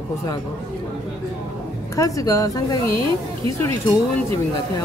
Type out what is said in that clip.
고소하고. 카즈가 상당히 기술이 좋은 집인 것 같아요.